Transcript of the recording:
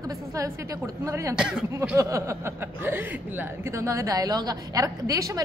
Business licence കിട്ടിയാൽ കൊടുക്കുന്നവരെ ഞാൻ തരും. ഇല്ല, എനിക്ക് തോന്നുന്നു അത് ഡയലോഗ് ദേഷ്യം.